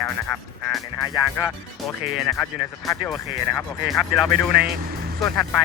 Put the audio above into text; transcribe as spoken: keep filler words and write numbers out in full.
นะครับอ่าเนี่ยนะฮะยางก็โอเคนะครับอยู่ในสภาพที่โอเคนะครับโอเคครับเดี๋ยวเราไปดูในส่วนถัดไป